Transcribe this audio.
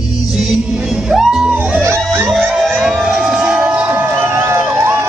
Easy.